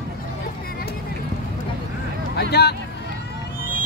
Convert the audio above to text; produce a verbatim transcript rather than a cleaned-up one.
Aja.